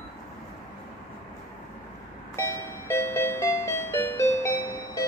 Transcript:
(no speech)